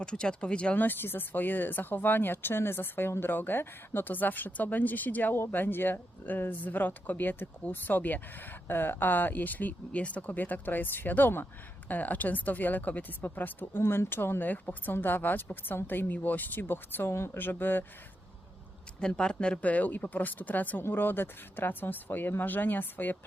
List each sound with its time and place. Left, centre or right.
0.0 s speech: centre
0.8 s speech: left
18.9 s speech: centre; by 23.1 s left